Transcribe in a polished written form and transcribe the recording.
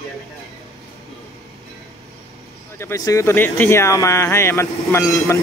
เราจะไปซื้อตัวนี้ที่เฮียเอามาให้มัน